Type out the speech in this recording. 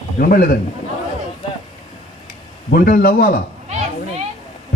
వినబడలేదండి. గుంటలు తవ్వాలా?